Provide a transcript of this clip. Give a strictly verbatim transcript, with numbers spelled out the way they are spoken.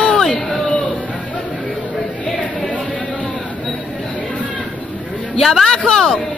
Y abajo.